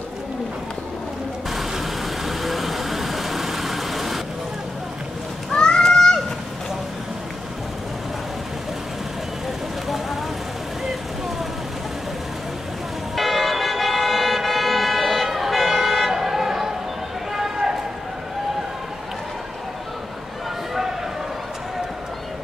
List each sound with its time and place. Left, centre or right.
1.5 s vehicle: centre
5.5 s a sound: centre
9.8 s vehicle: centre
13.1 s vehicle: centre
17.3 s run: centre